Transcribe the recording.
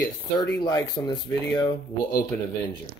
Get 30 likes on this video, we'll open Avenger.